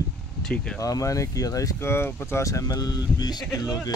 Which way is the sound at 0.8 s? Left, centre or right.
Left.